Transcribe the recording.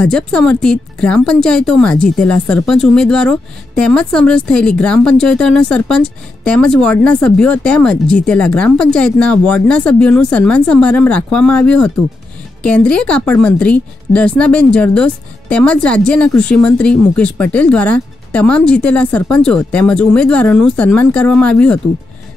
ભાજપ સમર્થિત ગ્રામ પંચાયતોમાં જીતેલા સરપંચ ઉમેદવારો તેમજ સમરસ થયેલી ગ્રામ પંચાયતોના સરપંચ તેમજ વોર્ડના સભ્યો તેમજ જીતેલા ગ્રામ પંચાયતના વોર્ડના સભ્યોનું સન્માન સમારંભ રાખવામાં આવ્યો હતો. કેન્દ્રીય કાપડ મંત્રી દર્શનાબેન જરદોશ તેમજ રાજ્યના કૃષિમંત્રી મુકેશ પટેલ દ્વારા તમામ જીતેલા સરપંચો તેમજ ઉમેદવારોનું સન્માન કરવામાં આવ્યું હતું.